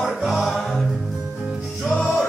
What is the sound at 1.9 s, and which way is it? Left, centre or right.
Music, centre.